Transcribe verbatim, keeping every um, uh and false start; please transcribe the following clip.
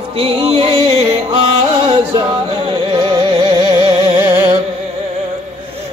मुफ्ती आज़म।